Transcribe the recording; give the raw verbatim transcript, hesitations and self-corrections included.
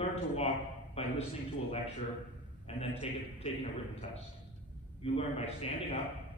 Learn to walk by listening to a lecture and then take it, taking a written test. You learn by standing up.